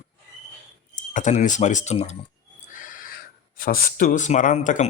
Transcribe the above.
అతనిని స్మరిస్తున్నాను. ఫస్ట్ స్మరాంతకం.